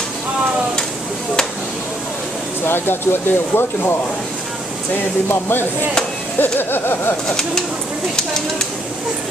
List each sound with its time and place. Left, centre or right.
2.6 s speech: left
4.9 s speech: left
7.2 s speech: centre